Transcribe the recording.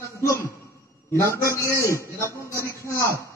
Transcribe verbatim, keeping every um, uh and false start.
Dum ilang kan ye ilang gari kha.